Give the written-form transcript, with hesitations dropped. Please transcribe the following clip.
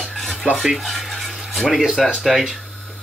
and fluffy. And when it gets to that stage,